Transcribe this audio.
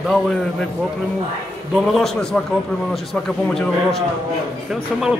Dao je neku opremu, dobrodošla je svaka oprema, znači svaka pomoć je dobrodošla. Hteo sam malo